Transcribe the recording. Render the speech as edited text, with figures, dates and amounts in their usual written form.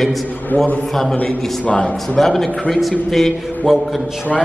What the family is like. So they're having a creative day where we can try.